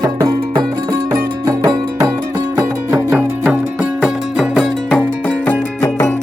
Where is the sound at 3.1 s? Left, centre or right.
Right.